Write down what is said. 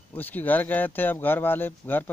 उसकी घर गए थे। अब घर वाले घर पर।